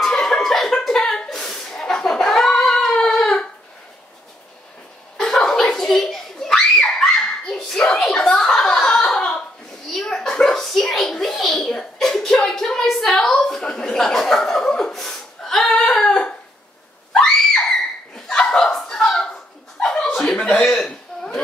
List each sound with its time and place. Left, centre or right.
0.0 s chuckle: centre
5.1 s a sound: centre
8.4 s chuckle: centre
9.8 s a sound: centre
12.4 s chuckle: centre
15.7 s a sound: centre
17.1 s screaming: centre
19.8 s chuckle: centre
20.5 s hiccup: centre